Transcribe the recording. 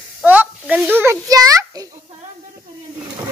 ओ गंदू बच्चा।